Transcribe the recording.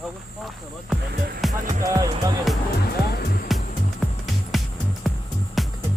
하고 싶어? 먼저 하니까 입마개를 풀어주고.